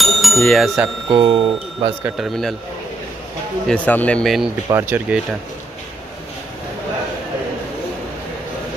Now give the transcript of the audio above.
ये है सेप्को बस का टर्मिनल। ये सामने main departure gate है।